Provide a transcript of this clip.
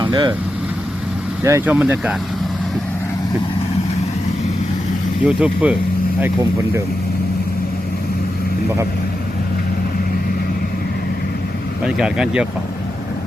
องเด้อ เดี๋ยวให้ชมบรรยากาศ ยูทูบเบอร์ไอ้คมคนเดิม เห็นบ่ครับ บรรยากาศการเกี่ยวข้าว